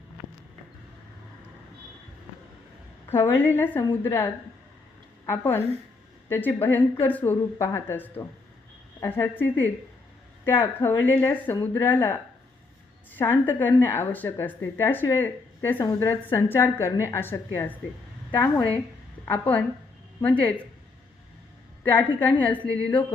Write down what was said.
खवळलेल्या समुद्रात आपण त्याचे भयंकर स्वरूप पाहत असतो. अशा स्थितीत त्या खवळलेल्या समुद्राला शांत करणे आवश्यक असते. त्याशिवाय त्या समुद्रात संचार करणे अशक्य असते. त्यामुळे आपण म्हणजेच त्या ठिकाणी असलेली लोक.